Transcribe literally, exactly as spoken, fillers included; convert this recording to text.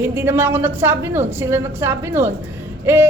Hindi naman ako nagsabi nun, sila nagsabi nun. Eh,